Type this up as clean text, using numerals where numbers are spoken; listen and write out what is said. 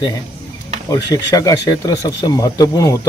हैं और शिक्षा का क्षेत्र सबसे महत्वपूर्ण होता।